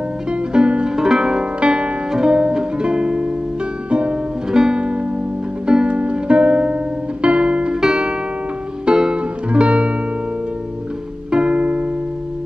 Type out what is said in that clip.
(no speech)